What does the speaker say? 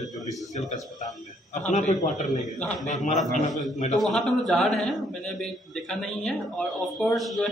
जो बीसीसीएल का अस्पताल में अपना कोई क्वार्टर नहीं है। हमारा थाना। तो वहाँ पे हम लोग जा रहे हैं, मैंने अभी देखा नहीं है। और ऑफ कोर्स जो।